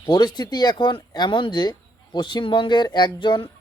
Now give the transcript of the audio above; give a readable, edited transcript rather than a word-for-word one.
পরিস্থিতি এখন এমন যে পশ্চিমবঙ্গের একজন